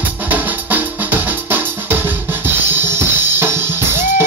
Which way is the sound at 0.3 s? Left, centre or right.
Right.